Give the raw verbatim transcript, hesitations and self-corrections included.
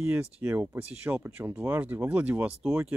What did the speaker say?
Есть, я его посещал, причем дважды, во Владивостоке.